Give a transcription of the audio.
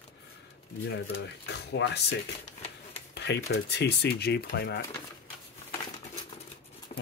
You know, the classic paper TCG playmat.